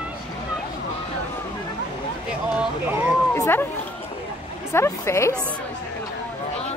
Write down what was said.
They're all here. Is that a face?